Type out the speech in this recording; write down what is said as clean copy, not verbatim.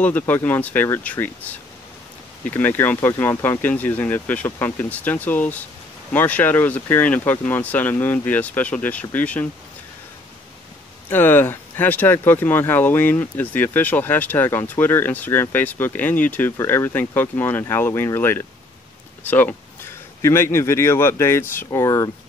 Of the Pokemon's favorite treats. You can make your own Pokemon pumpkins using the official pumpkin stencils. Marshadow is appearing in Pokemon Sun and Moon via special distribution. Hashtag Pokemon Halloween is the official hashtag on Twitter, Instagram, Facebook, and YouTube for everything Pokemon and Halloween related. So, if you make new video updates or